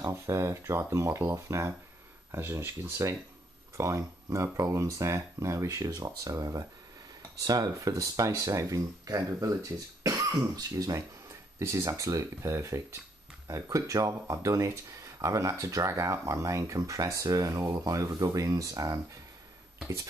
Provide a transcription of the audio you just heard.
I've dried the model off now, as you can see, fine, no problems there, no issues whatsoever. So for the space saving capabilities, excuse me, this is absolutely perfect. A quick job, I've done it. I haven't had to drag out my main compressor and all of my other gubbins, and it's